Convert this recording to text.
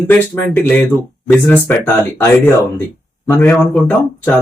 Investment లేదు, business పెట్టాలి, idea ఉంది. మనం ఏమనుకుంటాం? చాలా.